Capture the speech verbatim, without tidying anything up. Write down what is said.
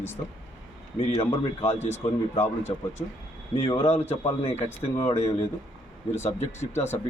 ఇస్తాం. మీరు ఈ నెంబర్ మీరు కాల్ చేసుకొని మీ ప్రాబ్లం చెప్పొచ్చు. మీ వివరాలు చెప్పాలని ఖచ్చితంగా కూడా ఏం లేదు. మీరు సబ్జెక్ట్ చెప్తే ఆ సబ్జెక్ట్.